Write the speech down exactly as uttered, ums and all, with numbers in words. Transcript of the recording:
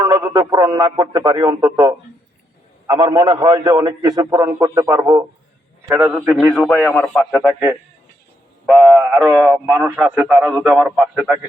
যদি পূরণ না করতে পারি, অন্তত আমার মনে হয় যে অনেক কিছু পূরণ করতে পারবো। সেটা যদি মিজু ভাই আমার পাশে থাকে বা আরো মানুষ আছে, তারা যদি আমার পাশে থাকে।